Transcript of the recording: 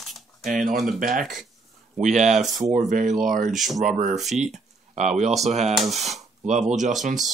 And on the back, we have four very large rubber feet. We also have level adjustments.